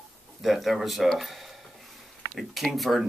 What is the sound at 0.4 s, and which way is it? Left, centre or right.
Speech, centre.